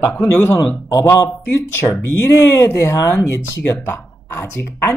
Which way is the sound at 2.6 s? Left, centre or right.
Left.